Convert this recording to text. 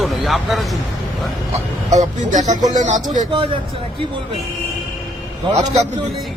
নই, আপনারা চিন্তিত, হ্যাঁ? আপনি দেখা করলেন আজকে। পাওয়া যাচ্ছে না, কি বলবেন? আজকে আপনি